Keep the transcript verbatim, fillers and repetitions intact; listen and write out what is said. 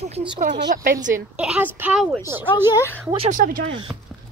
Talking Scottish. That bends in. It has powers. Oh yeah? Watch how savage I am.